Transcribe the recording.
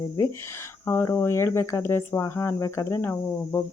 ಇದ್ವಿ. ಅವರು ಹೇಳ್ಬೇಕಾದ್ರೆ ಸ್ವಾಹ ಅನ್ಬೇಕಾದ್ರೆ ನಾವು.